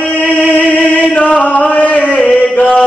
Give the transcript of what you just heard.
आएगा।